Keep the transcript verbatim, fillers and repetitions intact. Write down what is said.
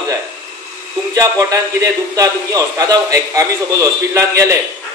जाय. तुमच्या पोटान कितें दुखता, तुमी आतां आमी सपोज हॉस्पिटलान गेले.